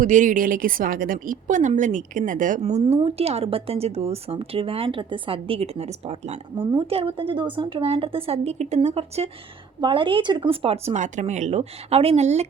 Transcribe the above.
പുതിയൊരു വീഡിയോയിലേക്ക് സ്വാഗതം. ഇപ്പോൾ നമ്മൾ നിൽക്കുന്നത് 365 ദിവസവും ട്രിവാൻഡ്രത്ത് സദ്യ കിട്ടുന്ന ഒരു സ്പോട്ടിലാണ്. 365 ദിവസവും ട്രിവാൻഡ്രത്ത് സദ്യ കിട്ടുന്ന കുറച്ച് വളരെ ചുരുക്കം സ്പോട്ട്സ് മാത്രമേ ഉള്ളൂ. അവിടെ നല്ല